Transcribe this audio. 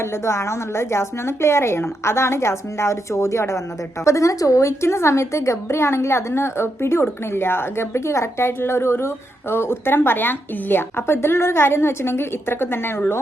വല്ലതും ആണോ എന്നുള്ളത് ജാസ്മിൻ ഒന്ന് ക്ലിയർ ചെയ്യണം. അതാണ് ജാസ്മിന്റെ ആ ഒരു ചോദ്യം അവിടെ വന്നത് കേട്ടോ. അപ്പൊ ഇതിങ്ങനെ ചോദിക്കുന്ന സമയത്ത് ഗബ്രി ആണെങ്കിൽ അതിന് പിടി കൊടുക്കണില്ല. ഗബ്രിക്ക് കറക്റ്റ് ആയിട്ടുള്ള ഒരു ഉത്തരം പറയാൻ ഇല്ല. അപ്പൊ ഇതിലുള്ളൊരു കാര്യം എന്ന് വെച്ചിട്ടുണ്ടെങ്കിൽ ഇത്രയൊക്കെ തന്നെ ഉള്ളൂ.